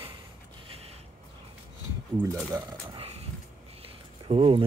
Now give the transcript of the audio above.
Ooh la la. Cool, man.